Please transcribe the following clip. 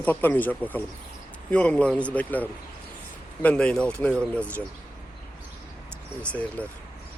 Patlamayacak bakalım. Yorumlarınızı beklerim. Ben de yine altına yorum yazacağım. İyi seyirler.